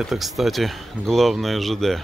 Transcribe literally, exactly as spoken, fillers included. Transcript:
Это, кстати, главное ЖД.